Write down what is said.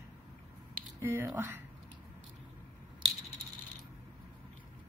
เออว่ะ